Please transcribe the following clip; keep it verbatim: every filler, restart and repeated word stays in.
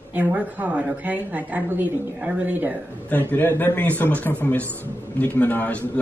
And work hard, okay? Like, I believe in you. I really do. Thank you. That that means so much coming from Miss Nicki Minaj.